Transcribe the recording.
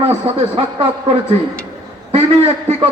ওনার সাথে সাক্ষাৎ করেছি। তিনি একটি কথা।